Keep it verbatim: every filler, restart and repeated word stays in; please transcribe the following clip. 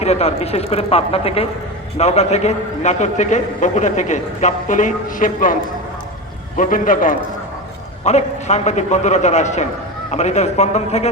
Creator, বিশেষ করে পাবনা থেকে, নওগাঁ থেকে, নাটোর থেকে, বগুড়া থেকে, গাবতলী, শিবগঞ্জ, গোবিন্দগঞ্জ, অনেক সাংবাদিক বন্ধুরা যারা আসছেন আমার হৃদয় স্পন্দন থেকে।